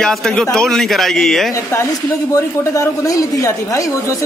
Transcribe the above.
आज तक जो तौल नहीं कराई गई है। 41 किलो की बोरी कोटेदारों को नहीं ली जाती भाई, वो जैसे।